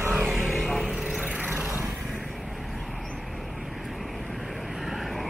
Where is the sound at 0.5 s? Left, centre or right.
Centre.